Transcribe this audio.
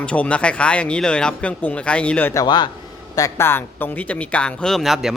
ชมนะคล้ายๆอย่างนี้เลยนะครับเครื่องปรุงคล้ายๆอย่างนี้เลย แต่ว่าแตกต่างตรงที่จะมีกลางเพิ่มนะครับเดี๋ยว